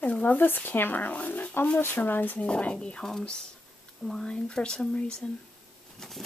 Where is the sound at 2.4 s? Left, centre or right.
Centre.